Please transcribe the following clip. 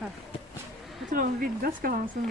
Jag tror de vilda ska ha en sån.